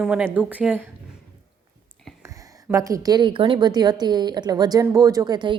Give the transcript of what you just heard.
મને દુઃખ છે. બાકી કેરી ઘણી બધી હતી એટલે વજન બહુ જોકે થઈ.